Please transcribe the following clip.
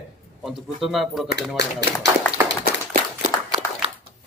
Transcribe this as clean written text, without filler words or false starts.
ಒಂದು ಕೃತಜ್ಞತಾಪೂರ್ವಕ ಧನ್ಯವಾದಗಳು.